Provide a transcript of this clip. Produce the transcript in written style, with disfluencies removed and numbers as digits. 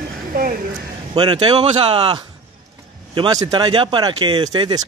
Bueno, entonces yo me voy a sentar allá para que ustedes descansen.